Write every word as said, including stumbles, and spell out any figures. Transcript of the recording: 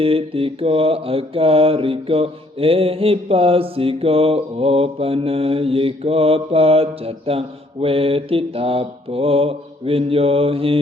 ติโก อากาลิโก เอหิปัสสิโก โอปนยิโก ปัจจตัง เวทิตัพโพ วิญโญหิ